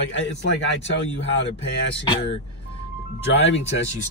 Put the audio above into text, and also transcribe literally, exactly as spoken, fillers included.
Like, it's like I tell you how to pass your driving test. You